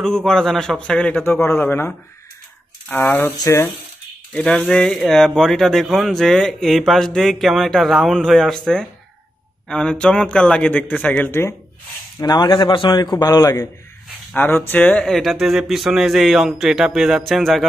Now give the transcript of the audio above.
করা যায় না সব সাইকেল, এটা তো করা যাবে না। আর হচ্ছে এটার যে বডিটা দেখুন, যে এই পাশ দিয়ে কেমন একটা রাউন্ড হয়ে আসছে, মানে চমৎকার লাগে দেখতে সাইকেলটি, মানে আমার কাছে পার্সোনালি খুব ভালো লাগে। আর হচ্ছে এটাতে যে পিছনে যে এই অংশ এটা পেয়ে যাচ্ছেন, যার কারণে।